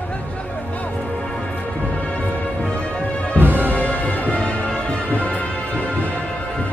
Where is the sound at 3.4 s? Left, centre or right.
Right.